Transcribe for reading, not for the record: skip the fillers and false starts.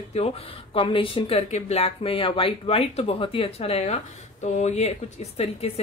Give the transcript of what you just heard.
सकते हो कॉम्बिनेशन करके ब्लैक में या वाइट, वाइट तो बहुत ही अच्छा रहेगा। तो ये कुछ इस तरीके से।